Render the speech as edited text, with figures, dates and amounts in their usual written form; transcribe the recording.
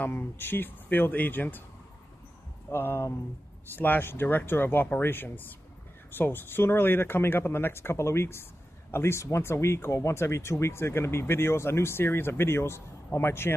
Chief Field Agent slash Director of Operations. So sooner or later, coming up in the next couple of weeks, at least once a week or once every 2 weeks, there are going to be videos, a new series of videos on my channel.